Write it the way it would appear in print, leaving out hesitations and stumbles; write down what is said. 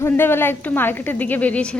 সন্ধ্যেবেলা একটু মার্কেটের দিকে বেরিয়েছিলাম।